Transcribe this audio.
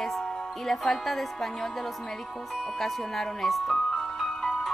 Y la falta de español de los médicos ocasionaron esto.